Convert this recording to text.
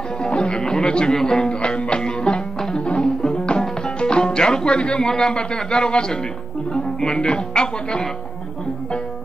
Abi xona cebe xono da hay mballoro. Jaru ko ni ke ŋorna mbatte daro ga sendi. Mande a ko tanga.